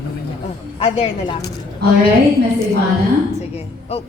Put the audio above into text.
Oh, there na lang. All right, Miss Ivana. Sige. Oh,